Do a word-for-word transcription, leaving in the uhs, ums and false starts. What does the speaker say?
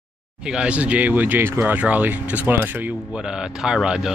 Hey guys, this is Jay with Jay's Garage Raleigh. Just want to show you what a tie rod does.